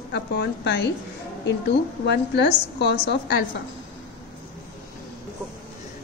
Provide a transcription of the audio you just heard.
Upon pi into 1 plus cos of alpha.